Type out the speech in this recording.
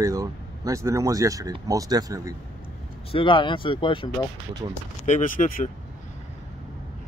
Though. Nicer than it was yesterday, most definitely. Still gotta answer the question, bro. Which one? Favorite scripture?